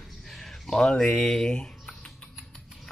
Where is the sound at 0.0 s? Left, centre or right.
Centre.